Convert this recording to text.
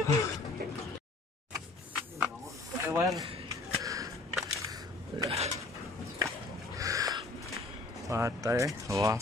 Patay. Wow.